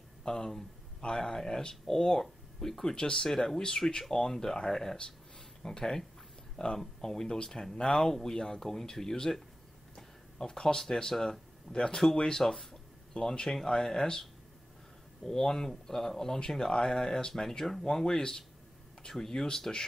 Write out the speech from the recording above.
IIS, or we could just say that we switch on the IIS, okay, on Windows 10. Now we are going to use it. Of course, there are two ways of launching IIS. One, launching the IIS Manager. One way is to use the